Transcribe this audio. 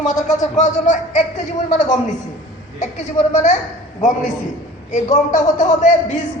Mother culture করার জন্য 1 KG পরিমাণে গম নিছি, 1 কেজি পরিমাণে গম নিছি। এই গমটা হতে হবে বীজ।